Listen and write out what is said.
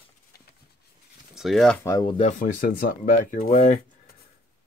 So yeah, I will definitely send something back your way.